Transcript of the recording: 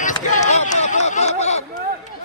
Up, up, up, up, up.